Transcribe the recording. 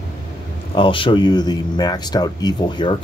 I'll show you the maxed out evil here.